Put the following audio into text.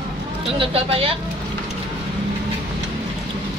Sing jajal peyek.